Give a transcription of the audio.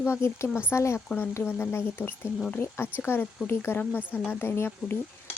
ಇವಾಗ ಇದಕ್ಕೆ ಮಸಾಲೆ ಹಾಕ್ಕೊಳನ್ರಿ, ಒಂದೊಂದಾಗಿ ತೋರಿಸ್ತೀನಿ ನೋಡಿರಿ. ಅಚ್ಚ ಖಾರದ ಪುಡಿ, ಗರಂ ಮಸಾಲ, ಧನಿಯಾ ಪುಡಿ.